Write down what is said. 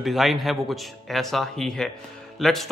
Design है वो कुछ ऐसा ही है। लेट्स